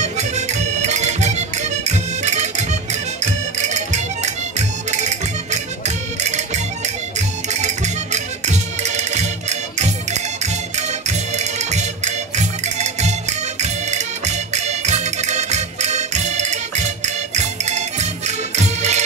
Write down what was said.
(no speech)